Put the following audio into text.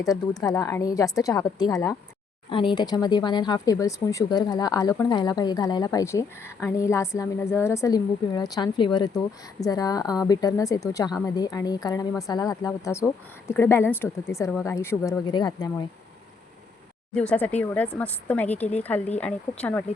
तर दूध घाला आणि जास्त चहापत्ती घाला आणि त्याच्यामध्ये 1.5 tablespoon sugar घाला. आलं पण घालायला पाहिजे. आणि लास्टला मी ना जरासं लिंबू पिळलं, छान फ्लेवर येतो, जरा बिटरनेस येतो चहामध्ये. आणि कारण आम्ही मसाला घातला होता, सो तिकडे बॅलन्स्ड होतं ते सर्व काही शुगर वगैरे घातल्यामुळे. दिवसासाठी एवढंच. मस्त मॅगी केली, खाल्ली आणि खूप छान वाटली.